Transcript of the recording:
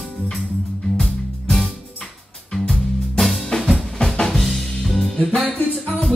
If I could.